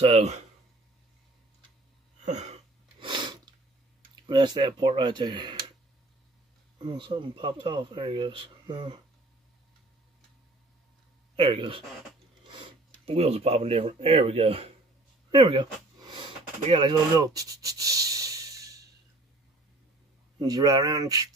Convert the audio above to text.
So that's that part right there. Oh, something popped off. There it goes. No. There it goes. The wheels are popping different. There we go. There we go. We got like little. And you ride around.